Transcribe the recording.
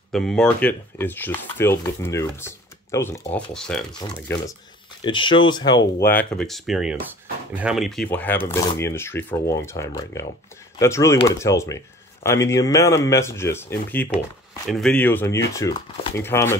The market is just filled with noobs. That was an awful sentence. Oh my goodness. It shows how lack of experience and how many people haven't been in the industry for a long time right now. That's really what it tells me. I mean, the amount of messages in people, in videos on YouTube, in comments.